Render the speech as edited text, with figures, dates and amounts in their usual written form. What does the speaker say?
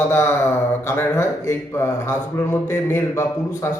আলাদা কালারের হয়। এই হাঁসগুলোর মধ্যে মেল বা পুরুষ হাঁস।